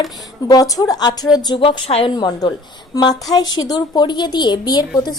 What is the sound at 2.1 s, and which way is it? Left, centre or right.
Speech, left.